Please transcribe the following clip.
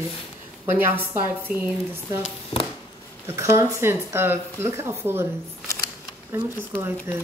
When y'all start seeing the stuff, the contents of, look how full it is. Let me just go like this.